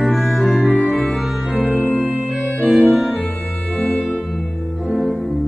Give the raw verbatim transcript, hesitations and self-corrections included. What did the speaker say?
(no speech)